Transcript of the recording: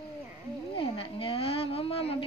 Enaknya, Mama.